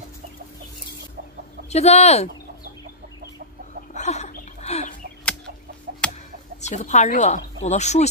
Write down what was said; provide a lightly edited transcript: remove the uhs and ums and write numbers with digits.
茄子，茄子怕热，躲到树。